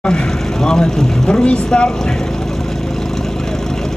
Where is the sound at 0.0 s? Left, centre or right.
Centre.